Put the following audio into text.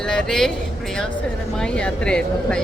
വളരെ പ്രയാസകരമായ യാത്രയായിരുന്നു.